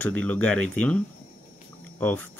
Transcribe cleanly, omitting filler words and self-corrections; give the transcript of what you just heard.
To the logarithm of